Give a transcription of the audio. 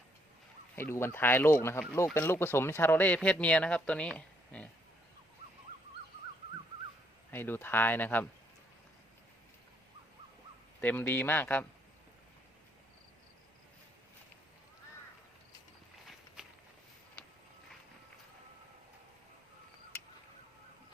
ให้ดูบรรท้ายลูกนะครับ ลูกเป็นลูกผสมชาโรเล่เพศเมียนะครับ ตัวนี้ ให้ดูท้ายนะครับ เต็มดีมากครับ